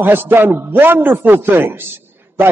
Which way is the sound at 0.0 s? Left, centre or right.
Right.